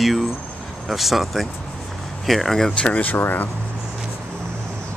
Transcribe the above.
View of something. Here, I'm going to turn this around.